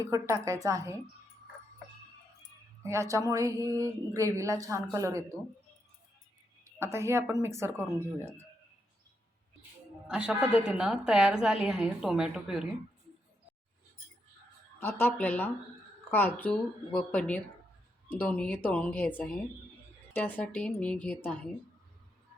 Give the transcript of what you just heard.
तिखट टाकायचं आहे, याच्यामुळे ही ग्रेव्हीला छान कलर येतो. आता हे आपण मिक्सर करून घेऊयात. अशा पद्धतीनं तयार झाली आहे टोमॅटो प्युरी. आता आपल्याला काजू व पनीर दोन्ही तळून घ्यायचं आहे. त्यासाठी मी घेत आहे.